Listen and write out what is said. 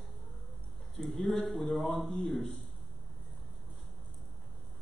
To hear it with our own ears.